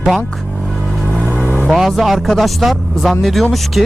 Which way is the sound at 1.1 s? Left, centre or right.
Right.